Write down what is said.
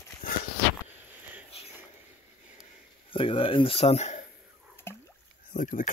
Look at that in the sun. Look at the